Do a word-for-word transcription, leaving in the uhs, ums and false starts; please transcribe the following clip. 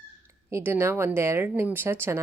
ಇದನ್ನು ಒಂದೆರಡು ನಿಮಿಷ ಚೆನ್ನಾಗಿ.